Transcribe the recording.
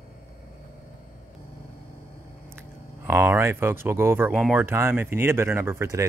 All right, folks, we'll go over it one more time. If you need a bidder number for today's